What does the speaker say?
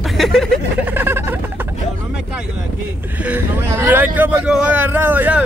Yo no me caigo de aquí. No voy a Mira cómo va agarrado ya.